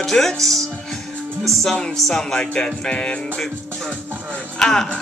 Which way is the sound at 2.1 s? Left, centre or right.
Centre.